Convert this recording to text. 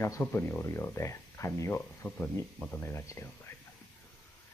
が外におるようで、神を外に求めがちでございます。